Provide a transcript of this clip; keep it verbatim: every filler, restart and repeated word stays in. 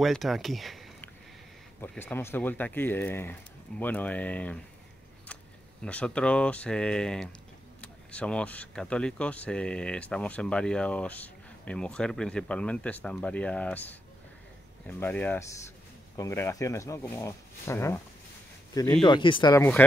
Vuelta aquí. Porque estamos de vuelta aquí. Eh, bueno, eh, nosotros eh, somos católicos, eh, estamos en varios, mi mujer principalmente está en varias, en varias congregaciones, ¿no? Como se Ajá. llama? Y Qué lindo, aquí está la mujer.